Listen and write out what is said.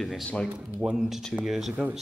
This like 1 to 2 years ago. It's